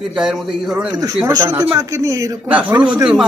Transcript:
গায়ের মধ্যে এই ধরনের কিন্তু সরস্বতী মাকে নিয়ে এরকম না, সরস্বতী।